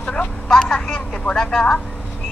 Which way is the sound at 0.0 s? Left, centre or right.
Left.